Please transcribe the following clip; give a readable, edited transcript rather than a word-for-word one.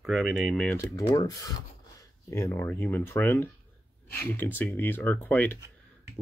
Grabbing a Mantic Dwarf and our human friend. You can see these are quite